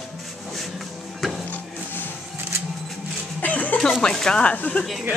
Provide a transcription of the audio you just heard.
Oh my god.